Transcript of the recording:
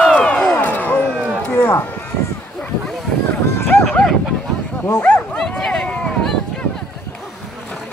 Oh dear. Well.